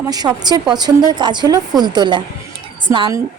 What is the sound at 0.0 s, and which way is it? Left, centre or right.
A woman's voice, centre.